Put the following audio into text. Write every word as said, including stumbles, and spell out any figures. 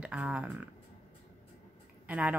Um, and I don't.